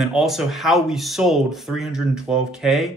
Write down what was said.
And also how we sold 312K.